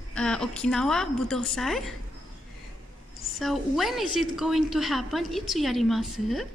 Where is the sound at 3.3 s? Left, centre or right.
Centre.